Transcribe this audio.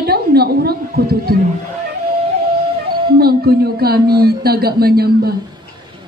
Gadang nak urang Koto Tuo. Mangkonyo kami tagak manyambah,